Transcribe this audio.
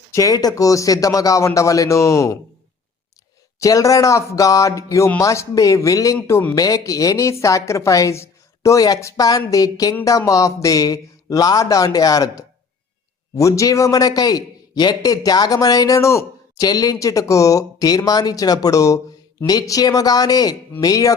చేయుటకు సిద్ధముగా ఉండవలెను. Children of God, you must be willing to make any sacrifice to expand the kingdom of the Lord on earth. ఉజ్జీవమునకై ఎట్టి త్యాగమునైనను చెల్లించుటకు తీర్మానించినప్పుడు నిశ్చయముగానే మీ.